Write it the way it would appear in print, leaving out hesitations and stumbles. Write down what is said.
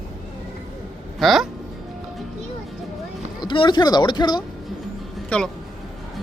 হ্যাঁ, তুমি ওটা ছেড়ে দাও, ওটা ছেড়ে দাও, চলো।